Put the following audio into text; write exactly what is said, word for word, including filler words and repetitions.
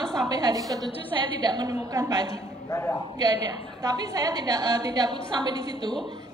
Sampai hari ketujuh saya tidak menemukan, Pak Haji. Nggak ada. Nggak ada. Tapi saya tidak uh, tidak putus sampai di situ.